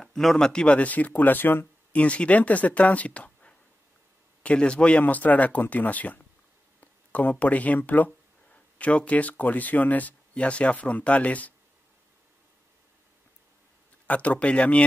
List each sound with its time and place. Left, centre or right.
0.0 s speech: centre; by 1.7 s left
1.9 s speech: left
14.0 s speech: left